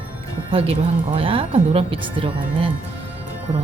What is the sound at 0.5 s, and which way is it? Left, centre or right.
Speech, right.